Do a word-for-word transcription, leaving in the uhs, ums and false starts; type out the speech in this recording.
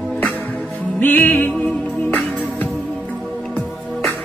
For me.